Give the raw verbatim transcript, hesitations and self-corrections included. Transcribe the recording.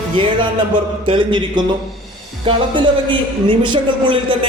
ഏഴാം നമ്പർ തെളിഞ്ഞിരിക്കുന്നു. കളത്തിലിറങ്ങി നിമിഷങ്ങൾക്കുള്ളിൽ തന്നെ.